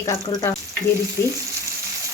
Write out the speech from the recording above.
কাঁকরোলটা দিয়ে দিচ্ছি।